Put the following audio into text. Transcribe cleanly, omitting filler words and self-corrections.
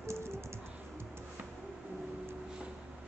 (no speech)